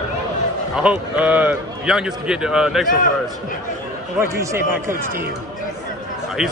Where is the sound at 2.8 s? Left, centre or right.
Left.